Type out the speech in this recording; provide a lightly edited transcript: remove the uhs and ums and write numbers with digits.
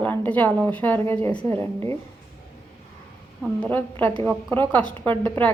అంటే చాలా హుషారుగా చేశారండి. అందరూ ప్రతి ఒక్కరూ కష్టపడి.